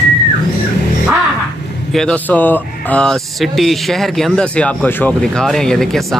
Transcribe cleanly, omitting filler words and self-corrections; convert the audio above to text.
ये दोस्तों सिटी शहर के अंदर से आपको शौक दिखा रहे हैं। ये देखिए।